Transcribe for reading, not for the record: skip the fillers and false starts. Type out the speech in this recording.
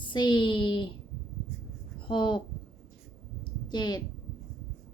4 6 7.